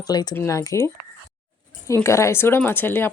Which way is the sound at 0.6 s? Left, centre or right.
Left.